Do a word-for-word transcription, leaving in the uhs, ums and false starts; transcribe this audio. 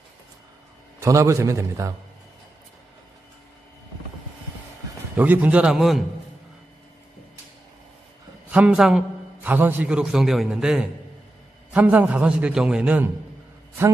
전압을 재면 됩니다. 여기 분전함은 삼상 사선식으로 구성되어 있는데, 삼상 사선식일 경우에는